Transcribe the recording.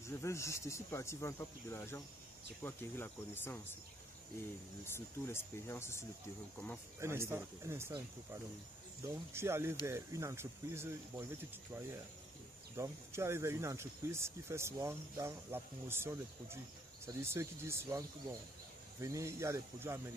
Je suis parti vendre pas pour de l'argent, c'est pour acquérir la connaissance et surtout l'expérience sur le terrain, comment Un instant un peu, pardon. Donc, tu es allé vers une entreprise, bon, je vais te tutoyer. Donc, tu es allé vers une entreprise qui fait souvent dans la promotion des produits. C'est-à-dire ceux qui disent souvent que, bon, venez, il y a des produits américains.